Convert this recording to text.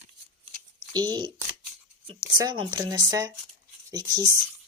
І це вам принесе якісь.